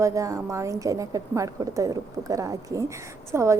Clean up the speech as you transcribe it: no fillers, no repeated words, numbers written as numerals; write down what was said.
ಅವಾಗ ಮಾವಿನಕಾಯಿನ ಕಟ್ ಮಾಡಿಕೊಡ್ತಾಯಿದ್ರು ಉಪ್ಪು ಖಾರ ಹಾಕಿ. ಸೊ ಅವಾಗ.